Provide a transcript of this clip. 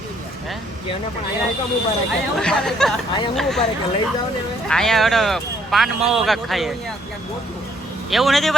હે? કે એને પણ અહીંયા હું કામ ઊભા રાખ્યા? અહીંયા હું ઊભા રાખ્યા? લઈ જાઓ ને હવે. અહીંયા હેડો પાન માવો કાંઈક ખાઈએ. એવું નથી.